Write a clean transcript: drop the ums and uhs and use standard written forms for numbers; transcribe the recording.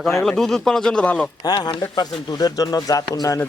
কারণ এগুলো দুধ উৎপাদনের জন্য তো ভালো। হ্যাঁ, 100% দুধের জন্য, জাত উন্নয়নের।